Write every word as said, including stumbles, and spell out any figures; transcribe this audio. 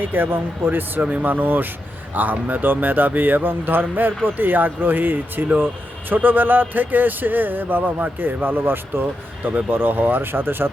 এবং পরিশ্রমী মানুষ। আহমেদও মেধাবী এবং ধর্মের প্রতি আগ্রহী ছিল। ছোটবেলা থেকে সে বাবা মাকে ভালোবাসতো, তবে বড় হওয়ার সাথে সাথে।